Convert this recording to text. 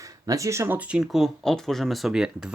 Na dzisiejszym odcinku otworzymy sobie dwa